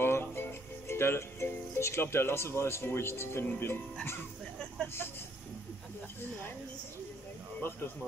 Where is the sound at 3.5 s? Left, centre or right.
Left.